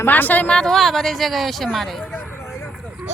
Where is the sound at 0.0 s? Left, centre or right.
Left.